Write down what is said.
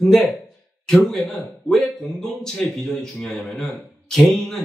근데 결국에는 왜 공동체의 비전이 중요하냐면은 개인은